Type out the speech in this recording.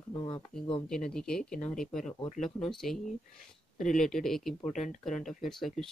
लखनऊ आपकी गोमती नदी के किनारे पर। और लखनऊ से ही रिलेटेड एक important current affairs का क्वेश्चन।